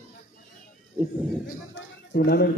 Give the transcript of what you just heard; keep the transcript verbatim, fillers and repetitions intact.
इस टूर्नामेंट।